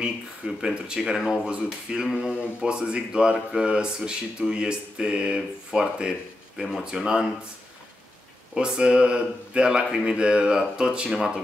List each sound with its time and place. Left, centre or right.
0.6 s speech: centre
8.5 s speech: centre
11.1 s speech: centre